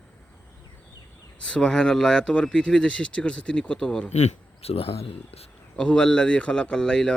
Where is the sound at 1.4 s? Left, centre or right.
Centre.